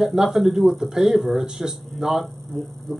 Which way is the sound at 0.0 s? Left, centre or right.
Centre.